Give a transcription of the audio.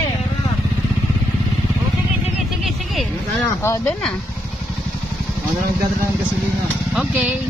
Oh, sige, sige, sige, sige. Ano tayo? Oh, doon na. Ano lang dadala ng gasolina? Okay.